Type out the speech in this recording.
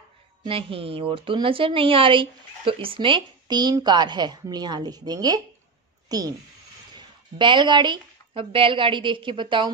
नहीं, और तो नजर नहीं आ रही, तो इसमें 3 कार है, हम यहाँ लिख देंगे 3। बैलगाड़ी, अब बैलगाड़ी देख के बताओ।